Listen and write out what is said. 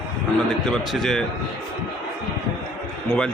আমরা দেখতে পাচ্ছি যে মোবাইল।